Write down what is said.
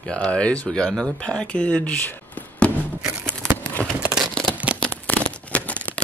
Guys, we got another package.